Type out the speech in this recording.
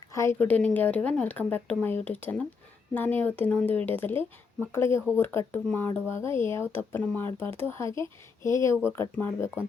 Hi, good evening everyone, welcome back to my YouTube channel. ನಾನು ಇವತ್ತಿನ ಒಂದು ವಿಡಿಯೋದಲ್ಲಿ ಮಕ್ಕಳಿಗೆ ಉಗುರು ಕಟ್ಟು ಮಾಡುವಾಗ ಯಾವ ತಪ್ಪನ್ನು ಮಾಡಬಾರ್ದು, ಹಾಗೆ ಹೇಗೆ ಉಗುರು ಕಟ್ ಮಾಡಬೇಕು ಅಂತ.